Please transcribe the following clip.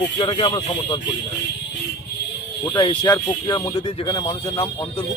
প্রক্রিয়াটাকে আমরা সমর্থন করি না। গোটা এশিয়ার প্রক্রিয়ার মধ্যে দিয়ে যেখানে মানুষের নাম অন্তর্ভুক্ত।